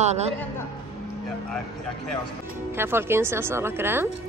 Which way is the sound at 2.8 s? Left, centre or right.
Centre.